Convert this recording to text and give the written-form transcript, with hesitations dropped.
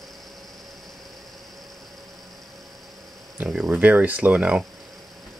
Okay, we're very slow now.